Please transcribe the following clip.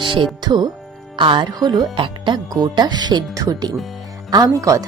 সেদ্ধ আর হলো একটা গোটা সেদ্ধ ডিম। আমি কথা।